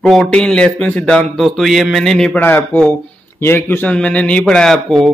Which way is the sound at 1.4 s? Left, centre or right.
Centre.